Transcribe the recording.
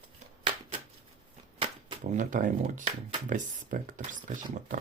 Повнота емоцій, весь спектр, скажімо так.